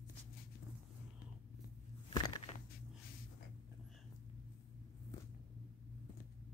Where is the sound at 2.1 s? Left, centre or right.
Centre.